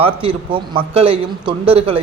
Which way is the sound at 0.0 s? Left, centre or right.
Right.